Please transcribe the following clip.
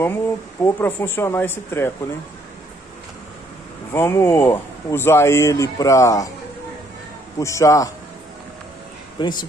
Vamos pôr para funcionar esse treco, né? Vamos usar ele para puxar principalmente.